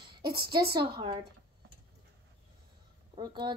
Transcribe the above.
It's just so hard. We're gonna